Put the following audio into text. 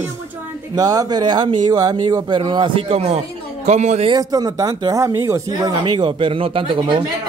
No, pero es amigo, pero no así como de esto, no tanto. Es amigo, sí, buen amigo, pero no tanto como vos.